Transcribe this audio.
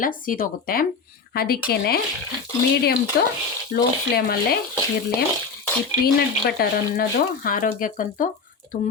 ಸೀದೋಗುತ್ತೆ. ಅದಕ್ಕೇ medium to low ಫ್ಲೇಮಲ್ಲೇ ಇರಲಿ. ಈ ಪೀನಟ್ ಬಟರ್ ಅನ್ನೋದು ಆರೋಗ್ಯಕ್ಕಂತೂ ತುಂಬ.